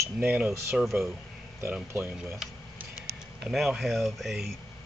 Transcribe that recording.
Nanoservo that I'm playing with. I now have a